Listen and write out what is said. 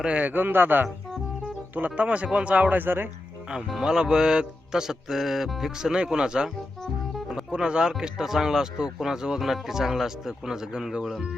अरे गण दादा, तुला तमाशा कोणचा आवडायचा रे? मला बघ तसं तर फिक्स नाही कोणाचा, पण कोणाचा ऑर्केस्ट्रा चांगला असतो, कोणाचं वगनाट्य चांगलं असतं, कोणाचं गणगवळण.